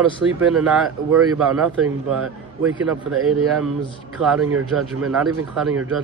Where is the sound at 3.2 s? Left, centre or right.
Right.